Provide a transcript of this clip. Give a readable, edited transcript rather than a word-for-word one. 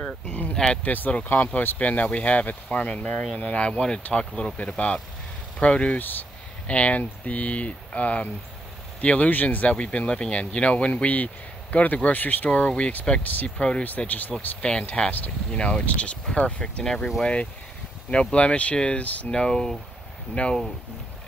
At this little compost bin that we have at the farm in Marion, and I wanted to talk a little bit about produce and the illusions that we've been living in. You know, when we go to the grocery store, we expect to see produce that just looks fantastic. You know, it's just perfect in every way. No blemishes, no